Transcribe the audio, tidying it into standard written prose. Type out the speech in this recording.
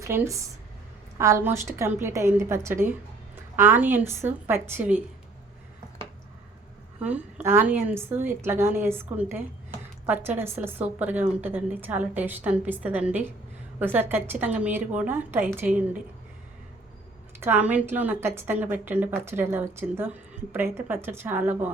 Friends, almost complete అయింది పచ్చడి. Onions పచ్చివి ఆనియన్స్ ఇట్లాగానే వేసుకుంటే పచ్చడి అసలు సూపర్గా ఉంటుందండి, చాలా టేస్ట్ అనిపిస్తుందండి. ఒకసారి ఖచ్చితంగా మీరు కూడా ట్రై చేయండి. కామెంట్లో నాకు ఖచ్చితంగా పెట్టండి పచ్చడి ఎలా వచ్చిందో. ఇప్పుడైతే పచ్చడి చాలా బాగుంది.